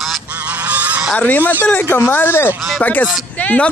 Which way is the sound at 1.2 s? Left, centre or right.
Left.